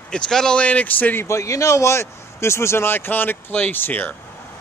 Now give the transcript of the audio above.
It's got Atlantic City, but you know what? This was an iconic place here.